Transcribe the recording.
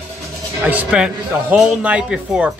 I spent the whole night before